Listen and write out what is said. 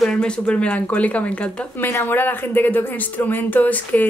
Ponerme súper melancólica, me encanta. Me enamora la gente que toca instrumentos, que